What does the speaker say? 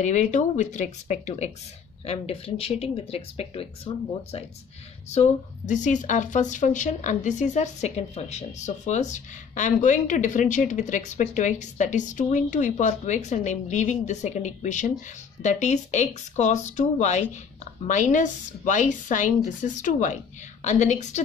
Derivative with respect to x. I am differentiating with respect to x on both sides. So this is our first function and this is our second function. So first I am going to differentiate with respect to x, that is 2 into e power 2x, and I am leaving the second equation, that is x cos 2y minus y sin, this is 2y. And the next